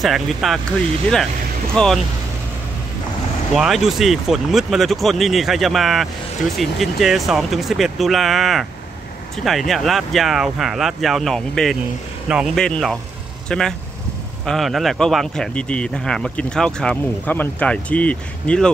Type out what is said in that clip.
แสงหรือตาคลีนี่แหละ ทุกคน ว้ายดูสิฝนมืดมาเลยทุกคนนี่ใครจะมาถือศีลกินเจ2ถึง11 ตุลา ที่ไหนเนี่ยลาดยาวหาลาดยาวหนองเบนหนองเบนเหรอ ใช่ไหม นั่นแหละก็วางแผนดีๆนะฮะมากินข้าวขาหมูข้าวมันไก่ที่นิโร